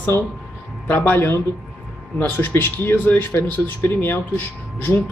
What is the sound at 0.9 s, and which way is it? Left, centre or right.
Speech, left.